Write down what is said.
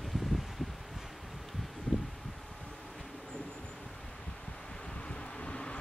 (no speech)